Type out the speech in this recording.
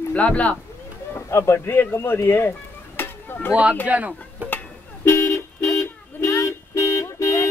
Blah blah. अब बढ़ रही है, कम हो रही है? वो आप जानो।